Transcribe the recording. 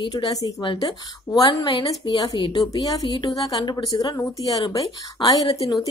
E2 dash equal to 1 minus P of E2. P of E2 தான் கண்டுபிடிச்சிக்கிறோம், 106 by 1100.